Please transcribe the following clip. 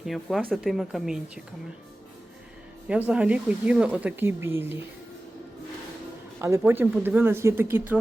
І обкласти тими камінчиками. Я взагалі хотіла отакі білі. Але потім подивилась, є такі.